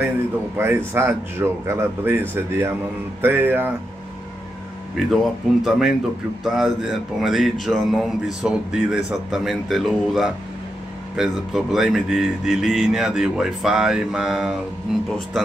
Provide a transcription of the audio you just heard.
Splendido paesaggio calabrese di Amantea. Vi do appuntamento più tardi nel pomeriggio, non vi so dire esattamente l'ora per problemi di linea, di wifi, ma